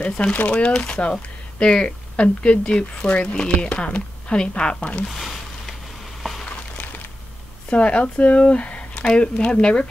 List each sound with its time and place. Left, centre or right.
0.0 s a woman's voice: left
5.2 s a sound: centre
7.7 s a woman's voice: left